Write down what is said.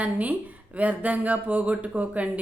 వ్యర్థంగా పోగొట్టుకోకండి.